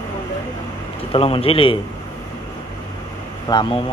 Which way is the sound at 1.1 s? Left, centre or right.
Centre.